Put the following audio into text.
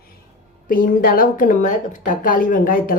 இப்போ இந்த அளவுக்கு நம்ம தக்காளி வெங்காயத்தெல்லாம்.